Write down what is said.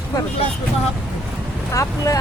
Glass half.